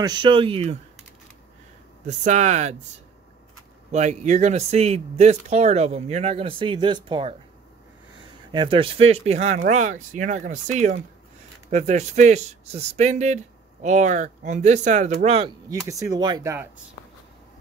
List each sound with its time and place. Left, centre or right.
0.0 s speech: centre
2.0 s speech: right
3.9 s speech: right
8.5 s speech: right
15.9 s speech: centre